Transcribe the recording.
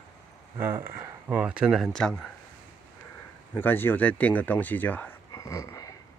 哇，真的很脏。没关系，我再垫个东西就好。